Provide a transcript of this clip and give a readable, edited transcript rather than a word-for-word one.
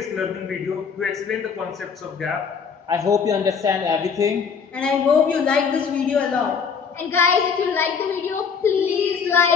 Learning video to explain the concepts of GAAP. I hope you understand everything. And I hope you like this video a lot. And guys, if you like the video, please like.